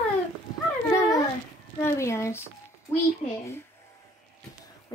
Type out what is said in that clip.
I don't know. That'd be nice. Weeping.